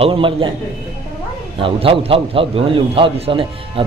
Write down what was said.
और मर जाए। हाँ, उठाओ उठाओ उठाओ, दोनों उठाओ जिस समय।